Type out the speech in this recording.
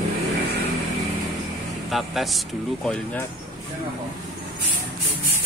Kita tes dulu koilnya.